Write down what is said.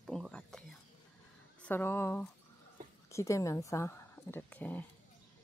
예쁜 것 같아요. 서로 기대면서 이렇게.